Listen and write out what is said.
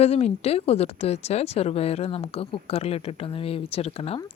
20 minute കുതിർത്ത് വെച്ച ചെറുപയർ നമുക്ക് കുക്കറിലിട്ടിട്ടൊന്ന് വേവിച്ചെടുക്കണം.